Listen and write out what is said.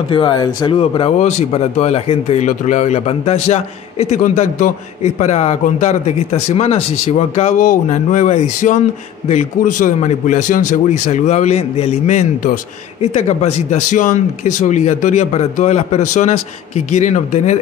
Te va? El saludo para vos y para toda la gente del otro lado de la pantalla. Este contacto es para contarte que esta semana se llevó a cabo una nueva edición del curso de manipulación segura y saludable de alimentos. Esta capacitación, que es obligatoria para todas las personas que quieren obtener